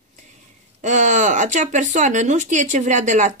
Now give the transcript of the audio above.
Acea persoană nu știe ce vrea de la